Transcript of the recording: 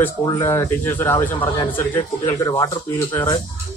സ്കൂളിലെ ടീച്ചേഴ്സ് ഒരു ആവശ്യം പറഞ്ഞനുസരിച്ച് കുട്ടികൾക്കൊരു വാട്ടർ പ്യൂരിഫയർ.